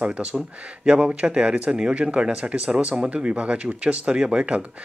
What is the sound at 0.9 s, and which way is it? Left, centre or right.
Speech, right.